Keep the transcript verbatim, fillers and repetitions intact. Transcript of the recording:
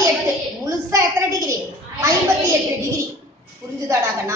எட்டு. முழுசா எத்தனை டிகிரி? ஐம்பத்தி எட்டு டிகிரி. புரிஞ்சுதாடா கண்ணா?